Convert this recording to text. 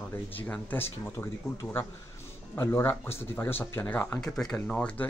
dei giganteschi motori di cultura, allora questo divario si appianerà, anche perché il nord